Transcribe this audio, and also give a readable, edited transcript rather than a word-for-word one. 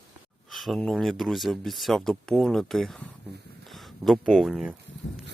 Шановні друзі, обіцяв доповнити, доповнюю.